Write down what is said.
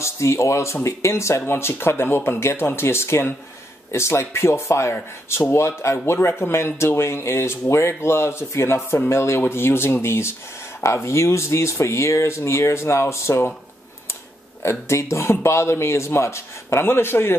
The oils from the inside, once you cut them open, get onto your skin, it's like pure fire. So what I would recommend doing is wear gloves if you're not familiar with using these. I've used these for years and years now, so they don't bother me as much. But I'm going to show you the